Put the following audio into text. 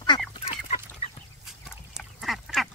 (no speech)